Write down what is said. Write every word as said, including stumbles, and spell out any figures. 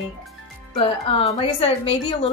But um, like I said, maybe a little.